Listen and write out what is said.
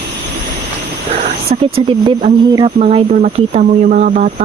Sakit sa dibdib, ang hirap, mga idol, makita mo yung mga bata.